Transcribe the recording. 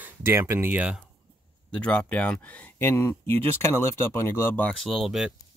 Dampen the drop down, and you just kind of lift up on your glove box a little bit.